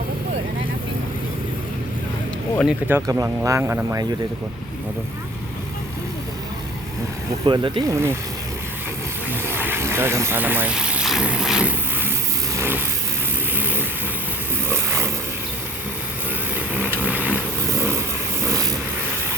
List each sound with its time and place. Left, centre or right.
2.6 s speech: centre
7.4 s speech: centre
9.3 s vehicle: centre
14.7 s a sound: centre
16.6 s vehicle: centre